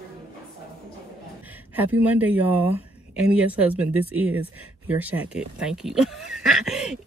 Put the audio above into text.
Happy Monday, y'all. And yes, husband, this is your jacket. Thank you.